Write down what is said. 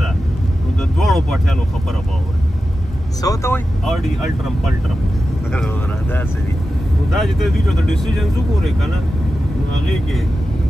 نو د دواړو پارټیانو خبره به اوري. څه ورته وایي؟ ارډي الټرم پلټرم. وروره دا څه دي؟ نو دا چې ته دوی ته ډیسیژنز وګورې که نه، نو هغې کې.